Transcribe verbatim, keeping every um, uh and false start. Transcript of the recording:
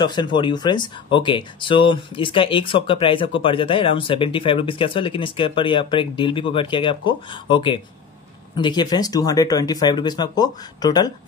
Option for you friends. Okay, so इसका एक shop का प्राइस आपको पड़ जाता है around seventy five rupees के आसपास, लेकिन इसके ऊपर यहाँ पर एक डील भी प्रोवाइड किया गया आपको। ओके, देखिए friends, two hundred twenty five rupees में आपको टोटल।